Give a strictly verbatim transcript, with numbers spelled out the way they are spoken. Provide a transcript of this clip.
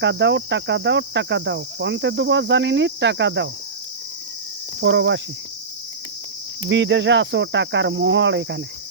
টাকা দাও, টাকা দাও, টাকা দাও, পন্থে দেবো জানিনি, টাকা দাও। প্রবাসী বিদেশে আসো, টাকার মহল এখানে।